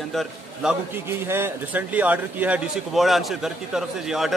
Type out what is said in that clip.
अंदर लागू की गई है। रिसेंटली आर्डर किया है डीसी कुपवाड़ा अंशुल गर्ग की तरफ से ये आर्डर।